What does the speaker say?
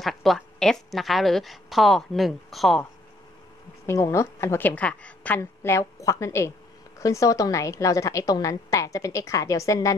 ถักตัว F นะคะ หรือพอ1คอ ไม่งงเนอะพันหัวเข็มค่ะ พันแล้วควักนั่นเอง ขึ้นโซ่ตรงไหนเราจะถักไอ้ตรงนั้น แต่จะเป็น X ขาเดียวเส้นด้าน